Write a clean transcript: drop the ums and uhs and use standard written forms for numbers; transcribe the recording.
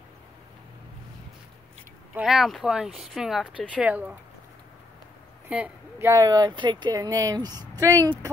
Well, I'm pulling string off the trailer. Gotta really pick the name String.